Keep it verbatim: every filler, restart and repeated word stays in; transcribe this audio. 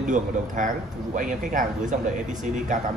Đường ở đầu tháng phục vụ anh em khách hàng với dòng đẩy e tê xê đê ca tám.